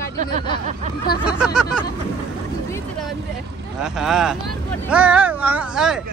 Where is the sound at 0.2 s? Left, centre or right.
Centre.